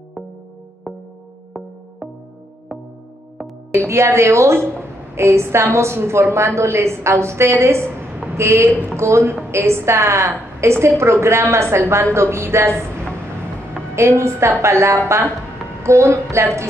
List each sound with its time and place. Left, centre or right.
0.9 s music: centre
3.7 s a woman's voice: right
13.9 s a woman's voice: right